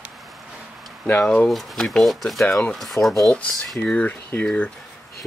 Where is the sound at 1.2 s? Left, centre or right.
Centre.